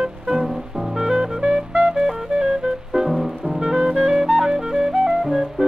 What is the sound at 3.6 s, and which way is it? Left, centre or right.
Music, right.